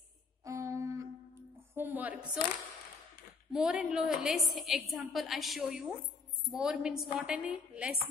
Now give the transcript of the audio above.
homework. So more and less example I show you. More means what and less.